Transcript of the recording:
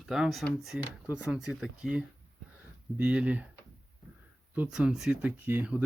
Там самці, тут самці такі білі, тут самці такі.